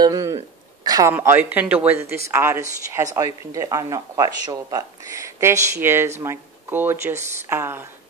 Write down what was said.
come opened or whether this artist has opened it. I'm not quite sure, but there she is, my gorgeous.